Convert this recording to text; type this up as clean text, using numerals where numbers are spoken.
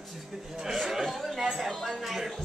Yeah, right? Doing that that one night. It was.